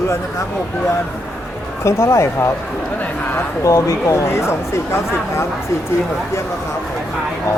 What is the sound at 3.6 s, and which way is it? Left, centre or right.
Speech, left.